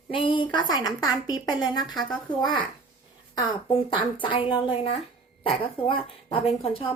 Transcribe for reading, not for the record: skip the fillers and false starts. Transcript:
นี่ก็ใส่น้ำตาลปี๊บไปเลยนะคะ ก็คือว่า ปรุงตามใจเราเลยนะ แต่ก็คือว่าเราเป็นคนชอบ